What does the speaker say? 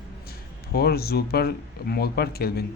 4 joule per mole per Kelvin.